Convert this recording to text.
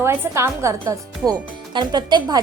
काम करतंच हो, कारण प्रत्येक भाजी.